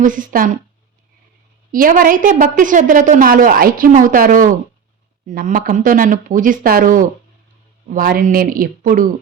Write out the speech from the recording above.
నివసిస్తాను. ఎవరైతే భక్తి శ్రద్ధలతో నాలో ఐక్యమవుతారో, నమ్మకంతో నన్ను పూజిస్తారో వారిని నేను ఎప్పుడూ